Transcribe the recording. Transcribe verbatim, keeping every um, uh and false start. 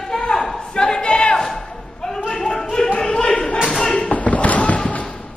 Shut it down!